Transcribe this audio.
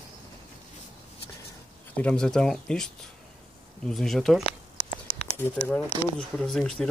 Retiramos então isto dos injetores e até agora todos os parafusinhos.